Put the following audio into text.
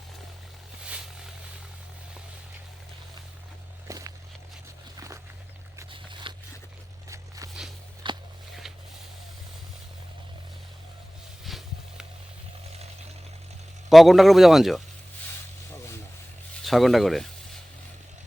ক ঘন্টা করে বোঝা বাঁধছো? 6 ঘন্টা করে।